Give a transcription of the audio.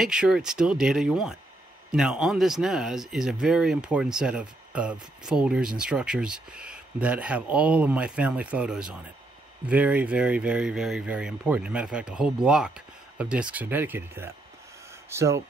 Make sure it's still data you want. Now, on this NAS is a very important set of folders and structures that have all of my family photos on it. Very, very, very, very, very important. As a matter of fact, a whole block of disks are dedicated to that. So